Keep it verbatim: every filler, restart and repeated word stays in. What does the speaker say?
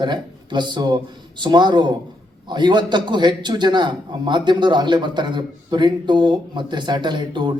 Plus ಸುಮಾರು ಐವತ್ತಕ್ಕೂ ಹೆಚ್ಚು ಜನ ಮಾಧ್ಯಮದವ್ರು ಆಗಲೇ ಬರ್ತಾರೆ. ಅಂದರೆ ಪ್ರಿಂಟು ಮತ್ತು ಸ್ಯಾಟಲೈಟು.